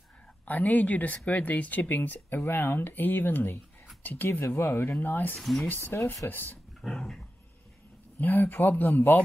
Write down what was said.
I need you to spread these chippings around evenly to give the road a nice new surface. No problem, Bob.